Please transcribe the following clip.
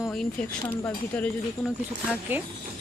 Infection বা ভিতরে যদি কোনো কিছু থাকে।